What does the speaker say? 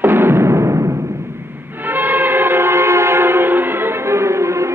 (no speech)